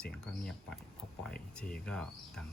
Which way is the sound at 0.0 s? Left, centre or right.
Centre.